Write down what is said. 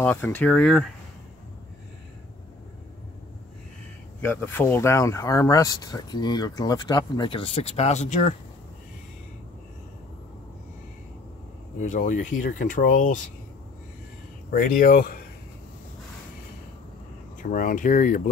Cloth interior. You got the fold down armrest that you can lift up and make it a 6-passenger. There's all your heater controls, radio. Come around here, your